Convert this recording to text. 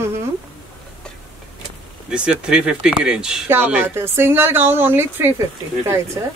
This is 350 की range. क्या बात है, single gown only 350। Right sir.